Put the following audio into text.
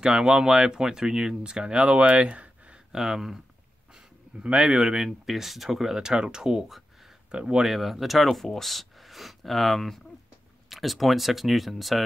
Going one way, 0.3 newtons going the other way. Maybe it would have been best to talk about the total torque, but whatever. The total force is 0.6 newtons. So